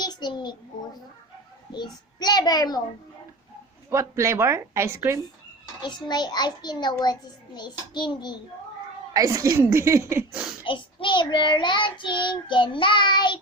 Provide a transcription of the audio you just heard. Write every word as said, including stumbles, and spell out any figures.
Is the Mikus is flavor mo. What flavor? Ice cream? Is my ice cream na what is my skinny. Ice candy. It's me, lunching. Good night.